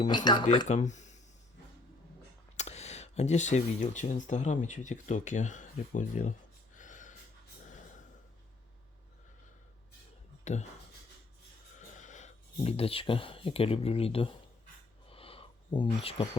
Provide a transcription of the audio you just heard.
Мы с узбеком. А где ж я видел? Чи в Инстаграме, чи в ТикТоке я репост делал? Это Лидочка. Як я люблю Лиду. Умничка.